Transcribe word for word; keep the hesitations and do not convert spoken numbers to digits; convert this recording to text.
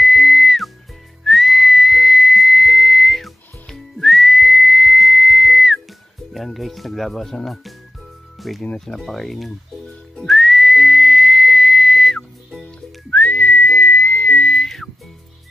Yan guys, naglabasan na. Pwede na silang pakainin.